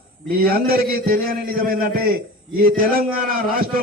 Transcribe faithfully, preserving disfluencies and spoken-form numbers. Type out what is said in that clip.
మీ అందరికీ తెలియని నిజమేంటంటే ఈ తెలంగాణ రాష్ట్రం.